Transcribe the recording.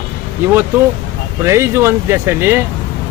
ಇವತ್ತು ಪ್ರೈಸ್ ಒಂದು ದೇಶದಲ್ಲಿ.